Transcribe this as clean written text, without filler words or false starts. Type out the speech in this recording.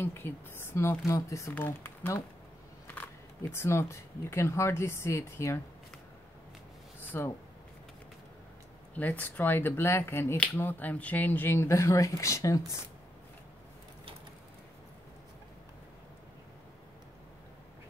It's not noticeable. No, it's not. You can hardly see it here. So let's try the black, and if not, I'm changing directions.